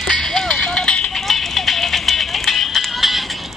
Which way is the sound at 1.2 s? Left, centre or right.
Centre.